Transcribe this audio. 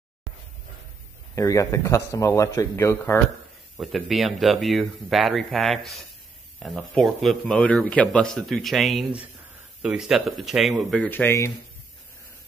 Here we got the custom electric go-kart with the BMW battery packs and the forklift motor. We kept busting through chains, so we stepped up the chain with a bigger chain.